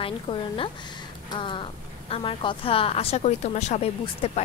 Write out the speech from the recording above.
Mind করো না। আমার কথা আশা করি তোমরা সবাই বুঝতে পারো।